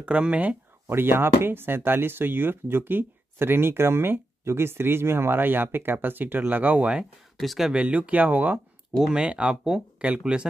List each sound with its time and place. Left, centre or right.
0.0 s speech: right
0.8 s speech: right
7.3 s speech: centre
7.7 s speech: right
9.1 s speech: centre